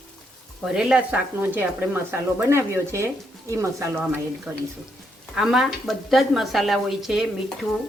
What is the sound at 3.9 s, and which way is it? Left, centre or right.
Speech, right.